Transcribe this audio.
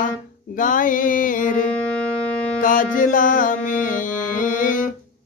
গায়ের কাজলা মেয়ে।